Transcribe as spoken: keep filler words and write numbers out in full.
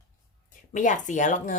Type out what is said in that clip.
ไม่อยากเสียหรอกเงิน